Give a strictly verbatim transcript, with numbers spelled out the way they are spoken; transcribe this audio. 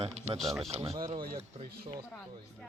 Метеликами. Померло, як прийшов.